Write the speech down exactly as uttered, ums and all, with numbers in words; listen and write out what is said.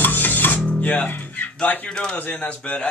Yeah, like you're doing those in, that's better.